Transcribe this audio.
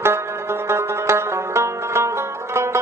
(no speech)